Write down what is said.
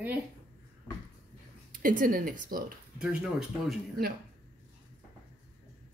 It didn't explode. There's no explosion here. No.